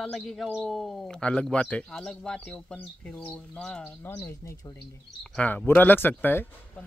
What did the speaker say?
लगेगा वो अलग बात है. अलग बात है वो, पण फिर वो नॉन वेज नहीं छोड़ेंगे. हाँ, बुरा लग सकता है. पण.